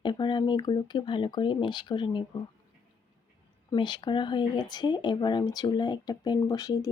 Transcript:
এবার আমি এগুলোকে ভালো করে ম্যাশ করে নেব। ম্যাশ করা হয়ে গেছে। এবার আমি চুলায় একটা প্যান বসিয়ে।